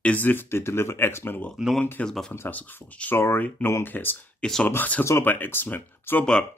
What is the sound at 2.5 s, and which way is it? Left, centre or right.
Speech, left.